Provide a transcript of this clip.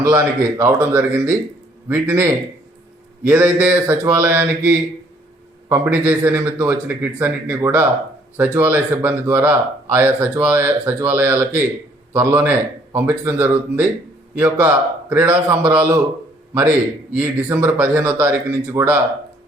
మండలానికి రావడం జరిగింది. వీటిని ఏదైతే సచివాలయానికి పంపిణీ చేసే నిమిత్తం వచ్చిన కిట్స్ అన్నింటినీ కూడా సచివాలయ సిబ్బంది ద్వారా ఆయా సచివాలయాలకి త్వరలోనే పంపించడం జరుగుతుంది. ఈ యొక్క క్రీడా సంబరాలు మరి ఈ డిసెంబర్ 15వ తారీఖు నుంచి కూడా.